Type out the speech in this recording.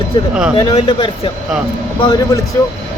ലെനോവിന്റെ പരസ്യം. അപ്പൊ അവര് വിളിച്ചു.